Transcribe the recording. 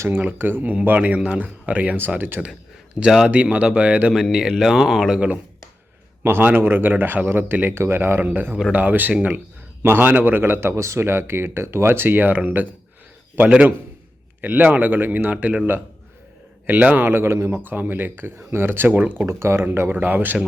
വർഷങ്ങൾക്ക് മുമ്പാണ് എന്നാണ് അറിയാൻ സാധിച്ചത്. ജാതി മതഭേദമന്യേ എല്ലാ ആളുകളും മഹാനവറുകളുടെ ഹദറത്തിലേക്ക് വരാറുണ്ട്. അവരുടെ ആവശ്യങ്ങൾ മഹാനവറുകളെ തവസ്സുലാക്കിയിട്ട് ദുആ ചെയ്യാറുണ്ട്. പലരും, എല്ലാ ആളുകളും, ഈ നാട്ടിലുള്ള എല്ലാ ആളുകളും ഈ മഖാമിലേക്ക് നേർച്ച കൊടുക്കാറുണ്ട് അവരുടെ ആവശ്യങ്ങൾ.